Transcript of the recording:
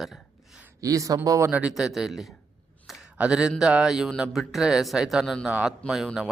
ಈ ಸಂಭವ ನಡೀತೈತೆ ಇಲ್ಲಿ. ಅದರಿಂದ ಇವನ್ನ ಬಿಟ್ಟರೆ ಸೈತಾನನ ಆತ್ಮ ಇವನ.